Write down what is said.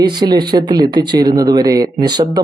ഉദ്ദേശ്യലക്ഷ്യത്തിൽ എത്തിച്ചേരുന്നതുവരെ നിശബ്ദ.